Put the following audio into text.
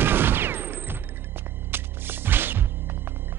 (no speech)